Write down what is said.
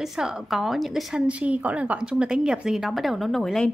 Sợ có những cái sân si, có là gọi chung là cái nghiệp gì đó bắt đầu nó nổi lên.